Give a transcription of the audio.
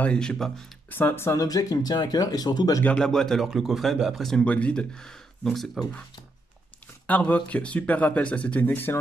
Et je sais pas. C'est un objet qui me tient à cœur et surtout, bah, je garde la boîte alors que le coffret, bah, après, c'est une boîte vide. Donc c'est pas ouf. Arbok, super rappel, ça c'était une excellente